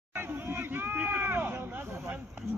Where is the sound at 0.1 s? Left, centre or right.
Right.